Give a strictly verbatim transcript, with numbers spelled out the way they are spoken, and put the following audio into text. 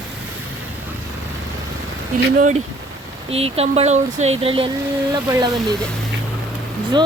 ಇಲ್ಲಿ ನೋಡಿ, ಈ ಕಂಬಳ ಓಡಿಸೋ ಇದರಲ್ಲಿ ಎಲ್ಲ ಬಳ್ಳ ಬಂದಿದೆ. ಜೋ.